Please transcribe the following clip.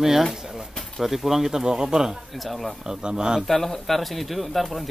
Ya. Berarti pulang kita bawa koper. Insya Allah. Tambahan. Taruh sini dulu, ntar pulang.